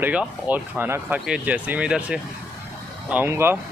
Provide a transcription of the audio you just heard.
पड़ेगा। और खाना खा के जैसे ही मैं इधर से आऊँगा।